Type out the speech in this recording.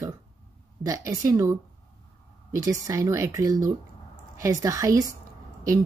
The SA node, which is sinoatrial node, has the highest.